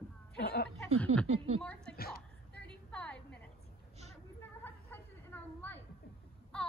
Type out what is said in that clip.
Taylor McKechnie and Martha Cox, 35 minutes. But we've never had detention in our life.